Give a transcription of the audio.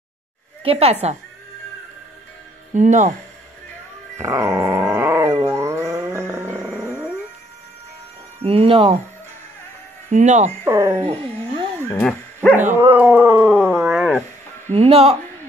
¿Qué pasa? No. No. No. No. No.